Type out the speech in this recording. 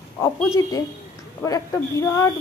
অপোজিটে আবার একটা বিরাট।